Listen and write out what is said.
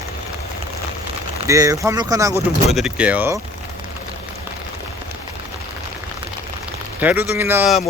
네, 화물칸하고 좀 보여드릴게요. 대류등이나 뭐